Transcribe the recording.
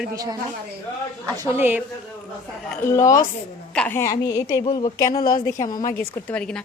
বিষয় না আসলে লস। হ্যাঁ, আমি এটাই বলবো, কেন লস দেখে আমার মা গেস করতে পারি কিনা।